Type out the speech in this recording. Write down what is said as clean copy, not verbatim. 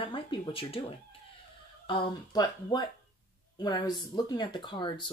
That might be what you're doing. But when I was looking at the cards